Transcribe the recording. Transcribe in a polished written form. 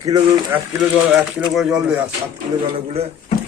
1 kilo জল, 1 kilo করে জল দে, আর 7 কিলো জলে গুলে।